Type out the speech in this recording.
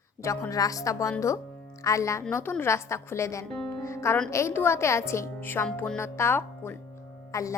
যখন রাস্তা বন্ধ, আল্লাহ নতুন রাস্তা খুলে দেন, কারণ এই দোয়াতে আছে সম্পূর্ণ তাওয়াক্কুল আল্লাহ।